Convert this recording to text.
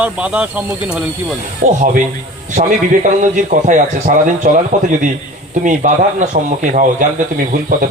বাধার সম্মুখীন হলেন, কি বলবেন? ও হবে, স্বামী বিবেকানন্দজির কথাই আছে, সারাদিন চলার পথে যদি তুমি বাধার না সম্মুখীন হও, জানবে তুমি ভুল পথে।